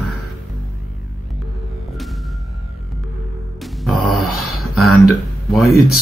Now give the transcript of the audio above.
And why it's